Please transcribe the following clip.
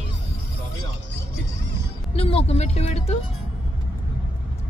నువ్వు ముఖం ఎట్లు పెడుతూ?